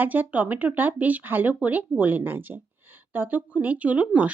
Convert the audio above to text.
আর টমেটোটা বেশ ভালো করে গলে না যায়। ততক্ষণে চলুন।